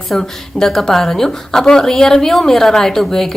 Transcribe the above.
ഇതൊക്കെ പറഞ്ഞു. അപ്പോൾ rear view mirror ആയിട്ട് ഉപയോഗിക്കുന്ന.